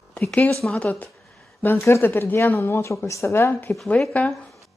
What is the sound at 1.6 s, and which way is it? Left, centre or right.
Speech, left.